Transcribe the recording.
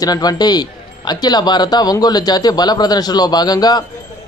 అఖిల భారత ఒంగోలు జాతి బల ప్రదర్శనలో భాగంగా.